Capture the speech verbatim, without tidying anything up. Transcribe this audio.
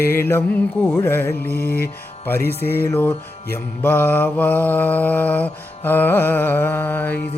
ஏலம் குழலி பரிசேலோர் எம்பாவா. இது.